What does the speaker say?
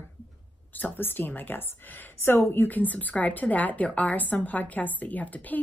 self-esteem, I guess. So you can subscribe to that. There are some podcasts that you have to pay